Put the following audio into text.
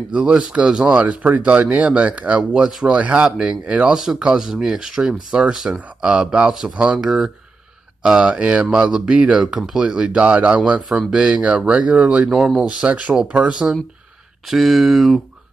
The list goes on. It's pretty dynamic at what's really happening. It also causes me extreme thirst and bouts of hunger, and my libido completely died. I went from being a regularly normal sexual person to